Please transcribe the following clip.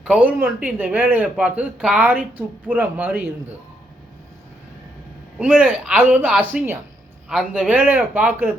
Government இந்த வேலையை பார்த்தது காரி துப்புற மாதிரி இருந்தது. உண்மையிலே அது வந்து அசிங்கம். அந்த வேலையை பார்க்குற.